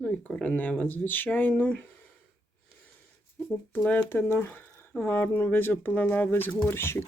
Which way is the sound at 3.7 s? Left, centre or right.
Left.